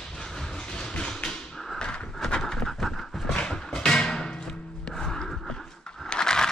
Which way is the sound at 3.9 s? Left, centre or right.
Centre.